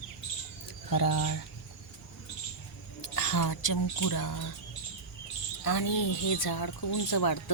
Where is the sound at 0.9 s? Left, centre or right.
Left.